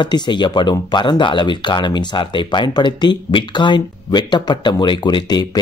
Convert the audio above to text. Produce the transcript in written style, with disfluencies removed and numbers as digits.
உற்பத்தி செய்யப்படும் பரந்த அளவிற்கான மின்சாரத்தை பயன்படுத்தி பிட்காயின் வெட்டப்பட்ட முறை குறித்து.